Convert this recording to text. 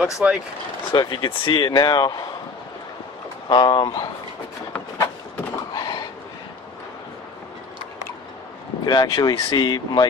Looks like. So if you could see it now, you could actually see my